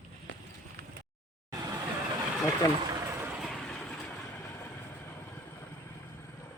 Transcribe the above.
Okay.